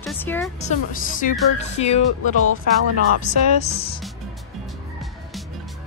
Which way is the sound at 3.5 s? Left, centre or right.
Centre.